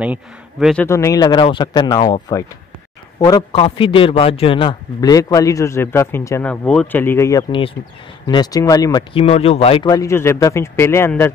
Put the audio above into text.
नहीं, वैसे तो नहीं लग रहा, हो सकता है ना हो अब फाइट। और अब काफ़ी देर बाद जो है ना ब्लैक वाली जो ज़ेब्रा फिंच है ना वो चली गई है अपनी इस नेस्टिंग वाली मटकी में, और जो वाइट वाली जो ज़ेब्रा फिंच पहले अंदर।